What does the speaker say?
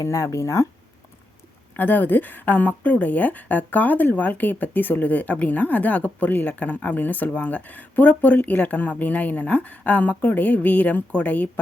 என்ன அப்படின்னா, அதாவது மக்களுடைய காதல் வாழ்க்கையை பற்றி சொல்லுது அப்படின்னா அது அகப்பொருள் இலக்கணம் அப்படின்னு சொல்லுவாங்க. புறப்பொருள் இலக்கணம் அப்படின்னா என்னென்னா மக்களுடைய வீரம், கொடை,